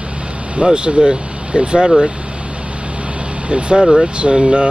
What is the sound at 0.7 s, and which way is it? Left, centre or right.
Speech, right.